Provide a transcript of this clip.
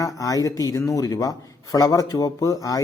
1200 രൂപ. ഫ്ലവർ ചുവപ്പ്.